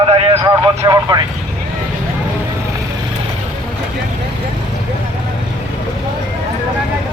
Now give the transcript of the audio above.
দাঁড়িয়ে শরবত সেবন করি।